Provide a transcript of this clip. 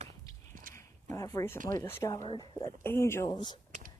And I've recently discovered that angels